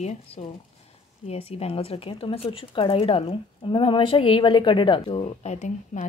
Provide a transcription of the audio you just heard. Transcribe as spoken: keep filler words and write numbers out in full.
है। सो ये ऐसी बैंगल्स रखे हैं, तो मैं सोचूँ कड़ा ही डालूँ, मैं हमेशा यही वाले कड़े डालती हूँ, I think match.